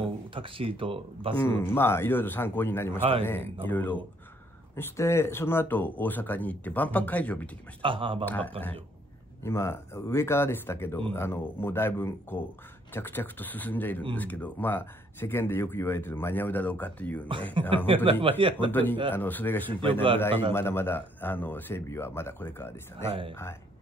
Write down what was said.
タクシーとバス。うん、まあいろいろ参考になりましたね。いろいろ。そしてその後大阪に行って万博会場を見てきました。ああ、万博会場。はい、今上からでしたけど、もうだいぶこう着々と進んでいるんですけど、まあ世間でよく言われてる間に合うだろうかというね、本当に本当にそれが心配なぐらい、まだまだ整備はまだこれからでしたね。はい。